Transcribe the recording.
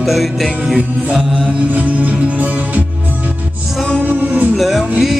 對定緣分，心兩。